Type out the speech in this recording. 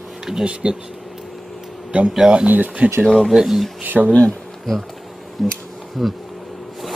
It just gets dumped out, and you just pinch it a little bit and you shove it in. Yeah.